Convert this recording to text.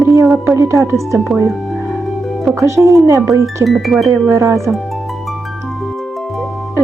Мріяла політати з тобою. Покажи їй небо, яке ми творили разом.